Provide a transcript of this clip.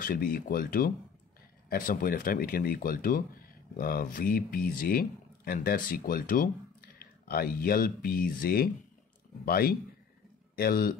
Will be equal to, at some point of time it can be equal to VPJ, and that's equal to LPJ by L.